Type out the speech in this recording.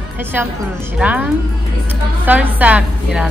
Passion fruit랑 썰싹이라는.